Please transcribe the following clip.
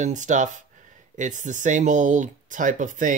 Stuff. It's the same old type of thing.